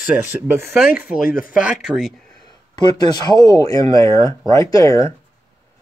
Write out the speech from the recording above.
Access it. But thankfully, the factory put this hole in there, right there.